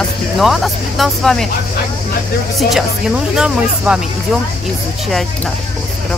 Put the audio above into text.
Сплит. Ну а на Сплит нам с вами сейчас не нужно, мы с вами идем изучать наш остров.